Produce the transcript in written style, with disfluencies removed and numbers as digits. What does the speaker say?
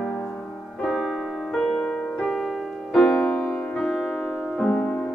(no speech)